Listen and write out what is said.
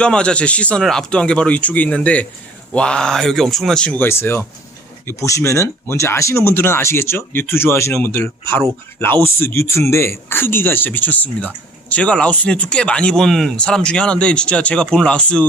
보자마자 제 시선을 압도한 게 바로 이쪽에 있는데, 와, 여기 엄청난 친구가 있어요. 보시면은 뭔지 아시는 분들은 아시겠죠? 뉴트 좋아하시는 분들 바로 라오스 뉴트인데 크기가 진짜 미쳤습니다. 제가 라오스 뉴트 꽤 많이 본 사람 중에 하나인데 진짜 제가 본 라오스